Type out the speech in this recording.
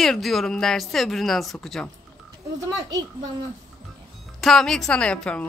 Hayır diyorum derse öbüründen sokacağım. O zaman ilk bana. Tamam, ilk sana yapıyorum.